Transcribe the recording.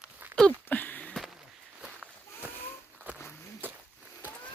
อึบ